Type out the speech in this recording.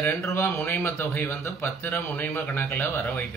2 ரூபா முனைம தொகை வந்து பத்திர முனைம கணக்கில் வர வைக்கணும்.